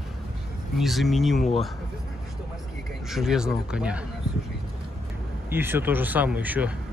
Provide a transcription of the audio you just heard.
незаменимого железного коня. И все то же самое еще.